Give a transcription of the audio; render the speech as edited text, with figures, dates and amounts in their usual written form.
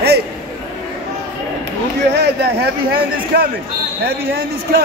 Hey, move your head. That heavy hand is coming. Heavy hand is coming.